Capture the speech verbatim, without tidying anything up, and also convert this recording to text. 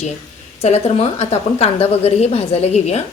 चला तर मग आता आपण कांदा वगैरे हे भाजायला घेऊया.